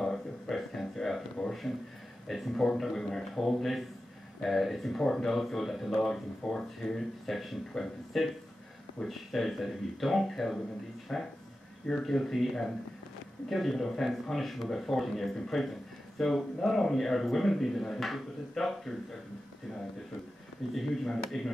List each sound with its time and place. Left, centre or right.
0.0 s a sound: centre
2.2 s speech: centre
11.1 s speech: centre
11.9 s speech: centre
20.7 s speech: centre